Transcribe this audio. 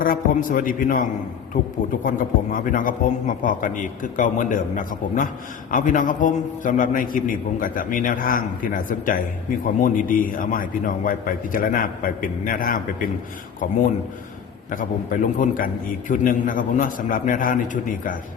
ครับผมสวัสดีพี่น้องทุกผู้ทุกคนกับผมเอาพี่น้องกับผมมาพอกันอีกคือเก่าเหมือนเดิมนะครับผมเนาะเอาพี่น้องครับผมสำหรับในคลิปนี้ผมก็จะมีแนวทางที่น่าสนใจ มีข้อมูลดีๆเอามาให้พี่น้องไว้ไปพิจารณาไปเป็นแนวทางไปเป็นข้อมูล นะครับผมไปลงทุนกันอีกชุดหนึ่งนะครับผมเนาะสำหรับแนวทางในชุดนี้ก็